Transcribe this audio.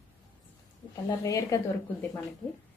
ఈ కలర్ రేర్గా దొరుకుద్ది మనకి.